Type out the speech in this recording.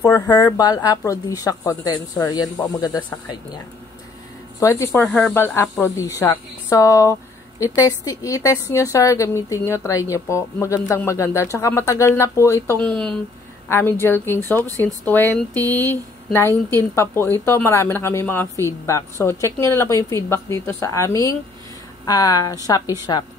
For herbal aphrodisiac condenser. Yan po ang maganda sa kanya. 24 herbal aphrodisiac. So, i-test nyo, sir. Gamitin nyo, try nyo po. Magandang maganda. Tsaka matagal na po itong aming Gel King Soap. Since 2019 pa po ito. Marami na kami mga feedback. So, check nyo na lang po yung feedback dito sa aming Shopee Shop.